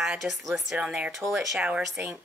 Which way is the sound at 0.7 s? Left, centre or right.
Right.